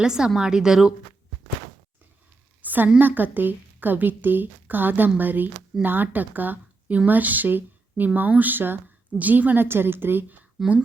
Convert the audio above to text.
ಕೆಲಸ ಮಾಡಿದರು. ಸಣ್ಣ ಕಥೆ, ಕವಿತೆ, ಕಾದಂಬರಿ, ನಾಟಕ, ವಿಮರ್ಶೆ, ಮೀಮಾಂಸೆ, ಜೀವನ ಚರಿತ್ರೆ.